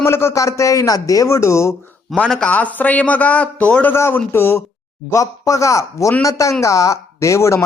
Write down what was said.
కర్త అయిన దేవుడు మనకు ఆశ్రయముగా తోడుగా ఉంటూ గొప్పగా ఉన్నతంగా దేవుడు.